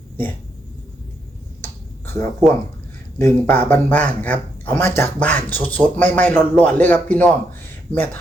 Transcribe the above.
นี่ เขือพวง นึ่งปลาบ้านๆ ครับ เอามาจากบ้านสดๆ ใหม่ๆ ร้อนๆ เลยครับพี่น้อง แม่เฒ